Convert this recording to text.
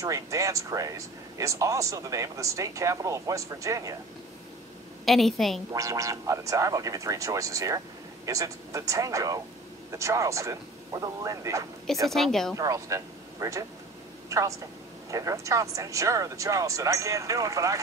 Dance craze is also the name of the state capital of West Virginia. Anything. Out of time, I'll give you three choices here. Is it the tango, the Charleston, or the Lindy? It's a tango. Charleston. Bridget? Charleston. Kendra? Charleston. Sure, the Charleston. I can't do it, but I